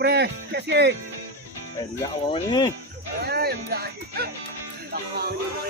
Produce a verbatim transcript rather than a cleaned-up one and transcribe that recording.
Sikit sikit. Eh, berat orang ni. Eh, berat.